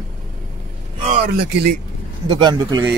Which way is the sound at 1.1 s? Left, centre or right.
Right.